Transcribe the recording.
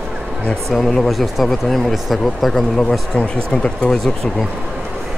Jak chcę anulować dostawę, to nie mogę tak anulować, tylko muszę skontaktować z obsługą.